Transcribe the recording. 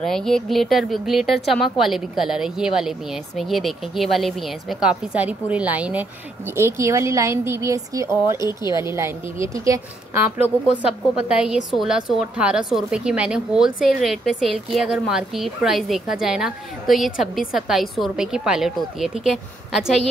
हैं। ये ग्लिटर चमक वाले भी कलर है, ये वाले भी हैं इसमें, ये देखें ये वाले भी हैं इसमें, काफ़ी सारी पूरी लाइन है। एक ये वाली लाइन दी हुई है इसकी और एक ये वाली लाइन दी हुई है, ठीक है। आप लोगों को सबको पता है ये 1600-1800 रुपये की मैंने होलसेल रेट पे सेल की है। अगर मार्केट प्राइस देखा जाए ना तो ये 2600-2700 रुपये की पायलट होती है, ठीक है। अच्छा, ये।